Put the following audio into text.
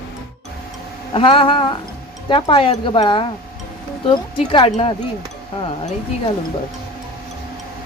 हा, त्या पायात ग बाळा. तो ती काढ ना आधी. हा, आणि ती घालून बघ.